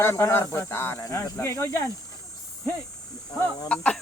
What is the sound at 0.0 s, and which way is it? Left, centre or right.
Speech, left.